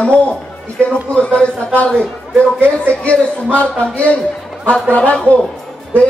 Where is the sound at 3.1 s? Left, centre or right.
Left.